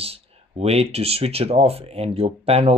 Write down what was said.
where to switch it off, and your panel.